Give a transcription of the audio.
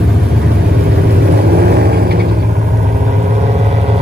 (no speech)